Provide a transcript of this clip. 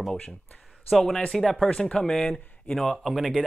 Promotion. So when I see that person come in, you know, I'm gonna get